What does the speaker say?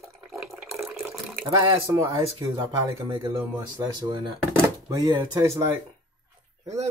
If I add some more ice cubes, I probably can make it a little more slushy or not. But yeah, it tastes like